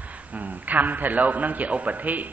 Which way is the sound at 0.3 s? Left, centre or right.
Right.